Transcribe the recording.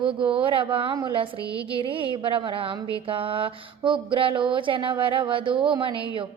ఘోరబాముల Srigiri Bhramarambika ఉగ్రలోచన వరవధూమణి.